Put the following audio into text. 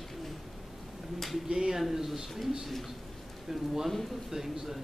we began as a species, been one of the things that